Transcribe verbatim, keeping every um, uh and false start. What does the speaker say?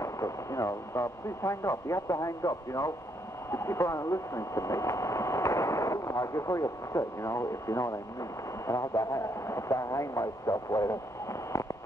But, you know, uh, please hang up. You have to hang up, you know. The people aren't listening to me. I get very upset, you know, if you know what I mean. And I have to hang, I have to hang myself later.